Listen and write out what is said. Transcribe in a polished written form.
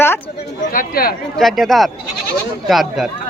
দাঁত? চারটে দাঁত, চার দাঁত।